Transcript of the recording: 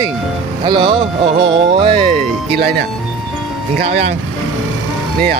ฮัลโหล โอ้โห กินอะไรเนี่ย กินข้าวยัง นี่เหรอ?